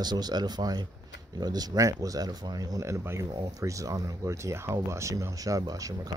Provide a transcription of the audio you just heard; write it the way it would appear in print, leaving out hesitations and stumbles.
Lesson was edifying. You know, this rant was edifying. I want to end by giving all praises, honor, and glory to Yahweh, Shem Shai, Shem.